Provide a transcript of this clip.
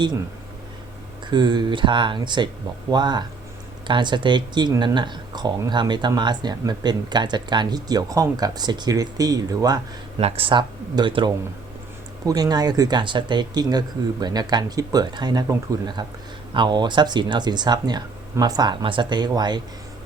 คือทาง SEC บอกว่าการ staking นั้นนะของทาง MetaMask เนี่ยมันเป็นการจัดการที่เกี่ยวข้องกับ Security หรือว่าหลักทรัพย์โดยตรง พูดง่ายๆก็คือการ staking ก็คือเหมือนกับการที่เปิดให้นักลงทุนนะครับ เอาทรัพย์สินเอาสินทรัพย์เนี่ยมาฝากมา stake ไว้